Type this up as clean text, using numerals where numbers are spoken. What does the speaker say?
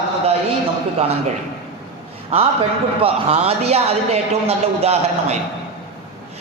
നമുക്ക് കാണാൻ കഴിയും. ആ പെൺകുട്ടി ഹാദിയ അതിന്റെ ഏറ്റവും നല്ല ഉദാഹരണമായിരുന്നു.